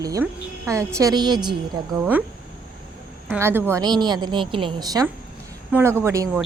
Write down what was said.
ചെറിയ ജീരകവും അതുപോലെ ഇനി അതിലേക്ക് ലേശം മുളക് പൊടിയും കൂടി.